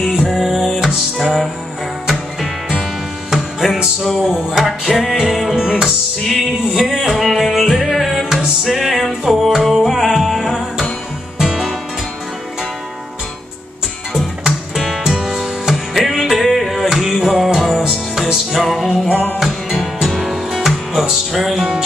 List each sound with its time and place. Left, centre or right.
0.1 s music: centre
3.3 s music: centre
4.9 s music: centre
5.2 s music: centre
6.2 s music: centre
11.3 s music: centre
15.0 s music: centre